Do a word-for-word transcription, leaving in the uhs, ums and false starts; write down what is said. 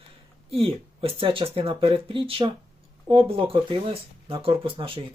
І ось ця частина передпліччя облокотилась на корпус нашої.